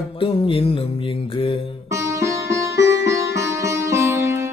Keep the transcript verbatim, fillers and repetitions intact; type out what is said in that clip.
மட்டும் இன்னும் இங்கு.